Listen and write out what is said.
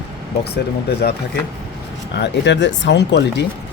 বক্সের মধ্যে যা থাকে। আর এটার যে সাউন্ড কোয়ালিটি।